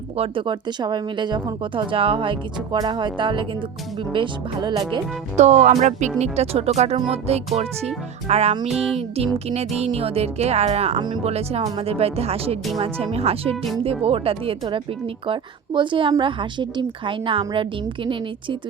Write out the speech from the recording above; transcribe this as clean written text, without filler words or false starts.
করতে করতে সবাই মিলে যখন কোথাও যাওয়া হয়, কিছু করা হয়, তাহলে কিন্তু বেশ ভালো লাগে। তো আমরা পিকনিকটা ছোটোখাটোর মধ্যেই করছি। আর আমি ডিম কিনে দিইনি ওদেরকে, আর আমি বলেছিলাম আমাদের বাড়িতে হাঁসের ডিম আছে, আমি হাঁসের ডিম দেবো, ওটা দিয়ে তোরা পিকনিক কর। বলছে আমরা হাঁসের ডিম খাই না, আমরা ডিম কিনে নিচ্ছি, তুই।